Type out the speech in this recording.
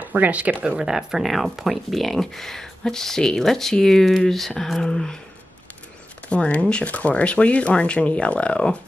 We're gonna skip over that for now, point being. Let's see, let's use orange, of course. We'll use orange and yellow.